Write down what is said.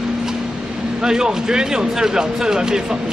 那用绝缘钮测试表测试完毕，放。